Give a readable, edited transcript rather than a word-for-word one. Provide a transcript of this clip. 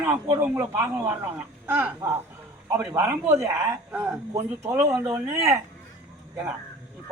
நான் கூட உங்களை பார்க்கணும் வரணும். அப்படி வரும்போது கொஞ்சம் தொலை வந்த உடனே ஏங்க.